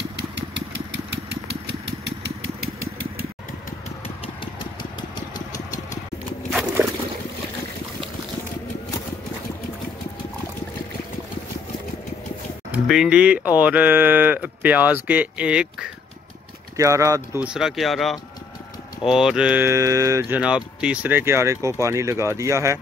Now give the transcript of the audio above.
भिंडी और प्याज के एक क्यारा, दूसरा क्यारा और जनाब तीसरे क्यारे को पानी लगा दिया है।